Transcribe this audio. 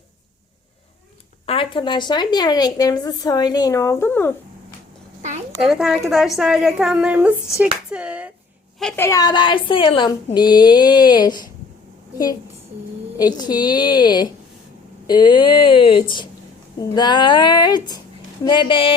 Arkadaşlar, diğer renklerimizi söyleyin, oldu mu? Evet arkadaşlar, rakamlarımız çıktı. Hep beraber sayalım. 1, 2, 3, 4 ve 5.